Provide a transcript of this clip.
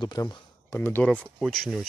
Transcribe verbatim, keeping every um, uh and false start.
Прям помидоров очень-очень.